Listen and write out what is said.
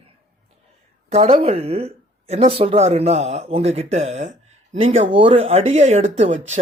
கடவுள் என்ன சொல்றாருன்னா, உங்ககிட்ட நீங்க ஒரு அடியை எடுத்து வச்ச.